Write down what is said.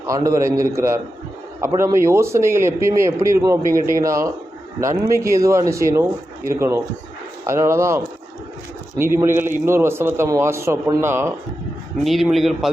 ஆண்டவர் அறிந்திருக்கிறார். அப்போ நம்ம யோசனைகள் எப்பயுமே எப்படி இருக்கணும் அப்படின்னு கேட்டிங்கன்னா, நன்மைக்கு எதுவாக என்ன செய்யணும்? இருக்கணும். அதனால தான் நீதிமொழிகளில் இன்னொரு வசனத்தை நம்ம வாசித்தோம் அப்படின்னா, நீதிமொழிகள்.